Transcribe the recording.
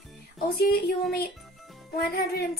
Also, you will need 100.